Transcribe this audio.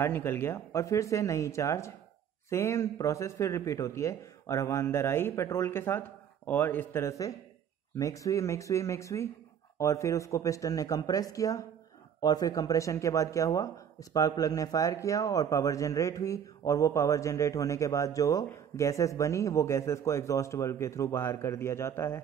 निकल गया और फिर से नई charge, same process फिर रिपीट होती है और हवा अंदर आई पेट्रोल के साथ और इस तरह से मिक्स हुई, मिक्स हुई, मिक्स हुई और फिर उसको पिस्टन ने कंप्रेस किया और फिर कंप्रेशन के बाद क्या हुआ, स्पार्क प्लग ने फायर किया और पावर जनरेट हुई और वो पावर जनरेट होने के बाद जो गैसेस बनी वो गैसेस को एग्जॉस्ट वाल्व के थ्रू बाहर कर दिया जाता है।